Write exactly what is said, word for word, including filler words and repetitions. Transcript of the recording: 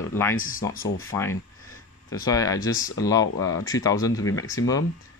Lines is not so fine. That's why I just allow uh, three thousand to be maximum.